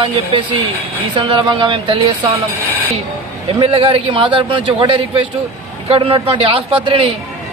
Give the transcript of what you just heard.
అని చెప్పేసి ఈ సందర్భంగా మేము తెలియజేస్తా ఉన్నాం. ఎమ్మెల్యే గారికి మా తరపు నుంచి ఒకటే రిక్వెస్ట్, ఇక్కడ ఉన్నటువంటి ఆసుపత్రిని.